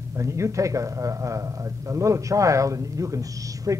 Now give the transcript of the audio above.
And you take a little child and you can freak.